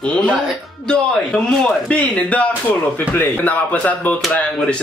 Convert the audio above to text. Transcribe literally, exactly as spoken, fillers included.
unu, doi, mor. Bine, dă acolo pe play. Când am apăsat băutura aia în gură și